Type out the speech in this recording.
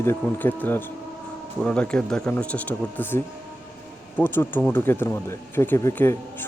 দেখুন ক্ষেত্রের পুরোটা ক্ষেত দেখানোর চেষ্টা করতেছি। প্রচুর টমেটো ক্ষেতের মধ্যে ফেঁকে ফেঁকে।